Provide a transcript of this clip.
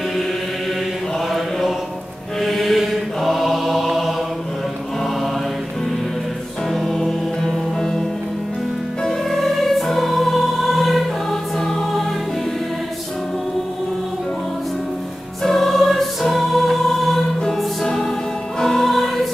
爱哟，应当更爱耶稣。在大在耶稣我主，这生不生爱。